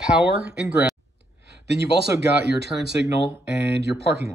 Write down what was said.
Power and ground. Then you've also got your turn signal and your parking light.